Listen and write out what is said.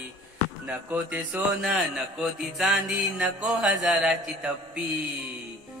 नको ते सोनं, नको ती चांदी, नको हजाराची थप्पी.